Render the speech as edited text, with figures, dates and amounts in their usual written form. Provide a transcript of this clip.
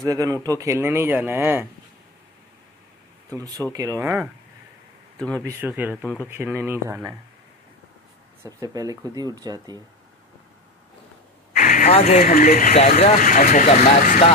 गगन उठो, खेलने नहीं जाना है। तुम सो के रहो। हाँ तुम अभी सो के रहो, तुमको खेलने नहीं जाना है। सबसे पहले खुद ही उठ जाती है। आ गए हम लोग कांगड़ा, अब होगा मैच।